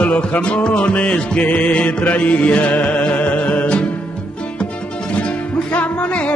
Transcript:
Los jamones que traía. Jamonero.